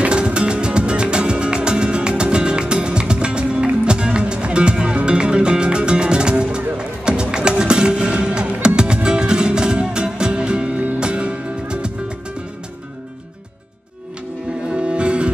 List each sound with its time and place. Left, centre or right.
0.1 s music: right
14.7 s music: right